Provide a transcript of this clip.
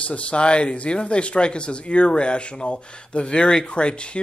Societies, even if they strike us as irrational, the very criteria.